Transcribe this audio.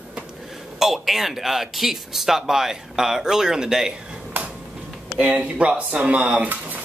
Oh, and Keith stopped by earlier in the day, and he brought some